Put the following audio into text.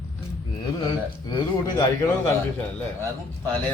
ഏത് കൂട്ടി കഴിക്കണമെന്ന് കൺഫ്യൂഷൻ അല്ലേ? അതും തലേ.